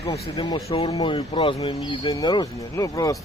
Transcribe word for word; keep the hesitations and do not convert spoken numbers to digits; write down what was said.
Сидимо шаурмою і празднуємо її день народження. Ну просто.